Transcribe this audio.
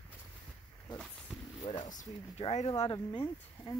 Let's see what else. We've dried a lot of mint and